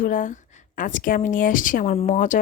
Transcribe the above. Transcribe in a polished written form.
বন্ধুরা, আজকে আমি নিয়ে আসছি আমার মজার।